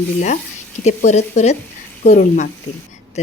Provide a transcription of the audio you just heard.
दिला की ते परत परत करून मागतील. तर.